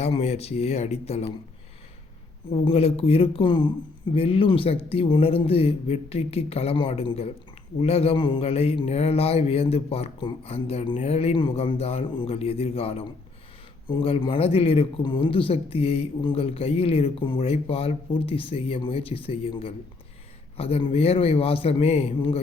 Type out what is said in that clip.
விடாமுயற்சியே அடித்தளம். உங்களுக்கு இருக்கும் வெல்லும் சக்தி உணர்ந்து வெற்றிக்கு களமாடுங்கள். உலகம் உங்களை நிழலாய் வியந்து பார்க்கும். அந்த நிழலின் முகம்தான் உங்கள் எதிர்காலம். உங்கள் மனதில் இருக்கும் உந்து சக்தியை உங்கள் கையில் இருக்கும் உழைப்பால் பூர்த்தி செய்ய முயற்சி செய்யுங்கள். அதன் வியர்வை வாசமே உங்கள்.